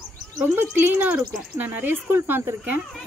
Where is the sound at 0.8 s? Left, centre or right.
Right.